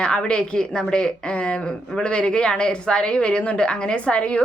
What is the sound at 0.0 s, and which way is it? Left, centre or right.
A woman's voice, centre.